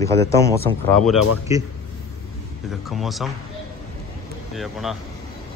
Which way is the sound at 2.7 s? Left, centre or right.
Centre.